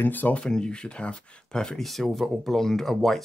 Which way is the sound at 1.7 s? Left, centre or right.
Centre.